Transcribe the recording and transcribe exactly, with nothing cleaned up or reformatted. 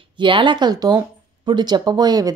యాలకలతో ఇప్పుడు చెప్పబోయే